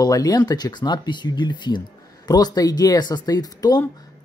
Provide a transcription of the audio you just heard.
Ленточек с надписью «Дельфин». Просто идея состоит в том,